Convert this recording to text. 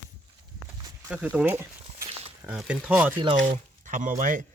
ก็คือตรงนี้ เป็นท่อที่เราทำเอาไว้